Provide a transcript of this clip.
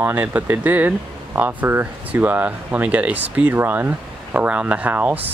On it, but they did offer to let me get a speed run around the house.